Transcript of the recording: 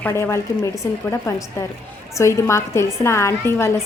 పడే వాళ్ళకి మెడిసిన్ కూడా పంచుతారు. సో ఇది మాకు తెలిసిన ఆంటీ వాళ్ళ.